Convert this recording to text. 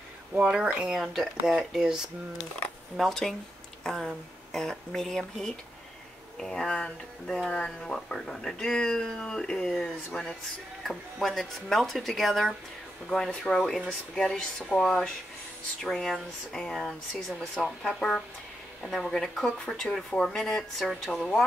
Water, and that is melting at medium heat. And then what we're going to do is when it's melted together, we're going to throw in the spaghetti squash strands and season with salt and pepper. And then we're going to cook for 2 to 4 minutes or until the water.